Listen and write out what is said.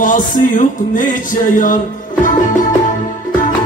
Vafasi yo'q necha yor.